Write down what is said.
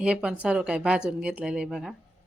हे पण सर्व काही भाजून घेतलेलं आहे बघा.